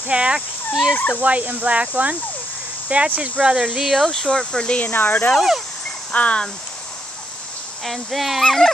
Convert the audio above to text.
Pack. He is the white and black one. That's his brother Leo, short for Leonardo. And then